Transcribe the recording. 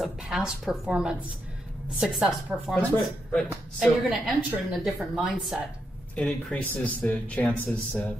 Of past performance, success performance. That's right, right. So, and you're going to enter in a different mindset. It increases the chances of